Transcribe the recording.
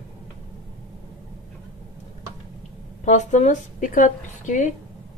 Pastamız bir kat bisküvi.